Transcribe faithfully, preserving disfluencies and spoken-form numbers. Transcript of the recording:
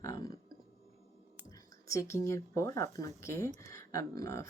চেকিংয়ের পর আপনাকে।